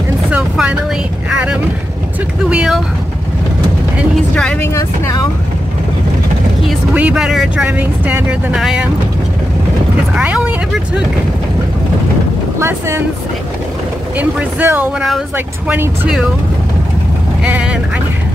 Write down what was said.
And so finally Adam took the wheel and he's driving us now. He is way better at driving standard than I am, because I only ever took lessons in Brazil when I was like 22, and I